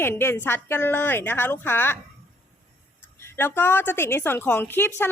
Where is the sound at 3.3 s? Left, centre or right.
Left.